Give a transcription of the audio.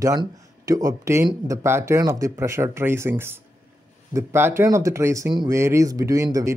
Done to obtain the pattern of the pressure tracings. The pattern of the tracing varies between the